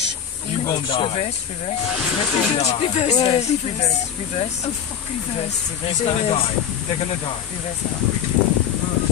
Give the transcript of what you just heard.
You gonna die. Reverse, reverse, reverse, reverse, reverse, reverse. Oh fuck, reverse. He's gonna die. They're gonna die. Reverse.